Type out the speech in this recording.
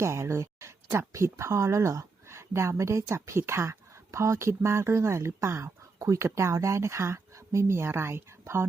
ก่เลย จับผิดพ่อแล้วเหรอ ดาวไม่ได้จับผิดค่ะ พ่อคิดมากเรื่องอะไรหรือเปล่า คุยกับดาวได้นะคะ ไม่มีอะไรพ่อ